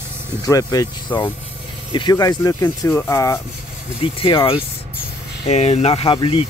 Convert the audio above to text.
Drippage. So if you guys look into details and not have leak.